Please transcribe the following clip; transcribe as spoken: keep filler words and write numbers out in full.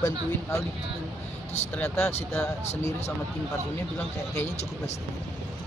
Bantuin Aldi gitu. Terus ternyata Sita sendiri sama tim parfumnya bilang kayak kayaknya cukup lah Sita.